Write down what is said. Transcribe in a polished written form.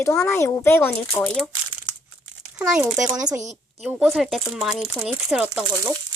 얘도 하나에 500원일 거예요. 하나에 500원에서 요거 살 때 좀 많이 돈이 들었던 걸로.